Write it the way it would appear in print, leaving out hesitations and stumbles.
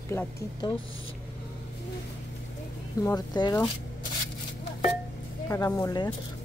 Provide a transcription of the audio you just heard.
Platitos, mortero para moler.